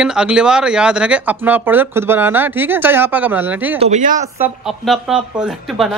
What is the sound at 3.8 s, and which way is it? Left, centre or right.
Speech, centre.